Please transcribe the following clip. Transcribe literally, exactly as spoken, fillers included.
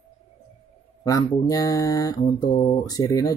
Lampunya untuk sirine.